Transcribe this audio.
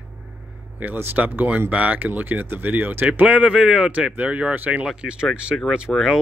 Okay, let's stop going back and looking at the videotape. Play the videotape. There you are saying Lucky Strike cigarettes were